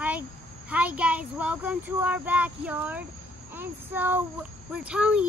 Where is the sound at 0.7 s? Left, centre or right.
Centre.